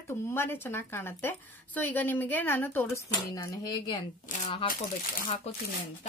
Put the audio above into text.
ತುಂಬಾನೇ ಚೆನ್ನಾಗಿ ಕಾಣುತ್ತೆ. ಸೊ ಈಗ ನಿಮಗೆ ನಾನು ತೋರಿಸ್ತೀನಿ ನಾನು ಹೇಗೆ ಅಂತ ಹಾಕೋತೀನಿ ಅಂತ.